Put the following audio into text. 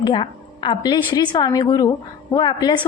घ्या. आपले श्री स्वामी गुरु व आपल्या.